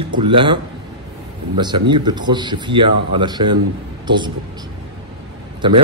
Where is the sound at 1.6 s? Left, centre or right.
Centre.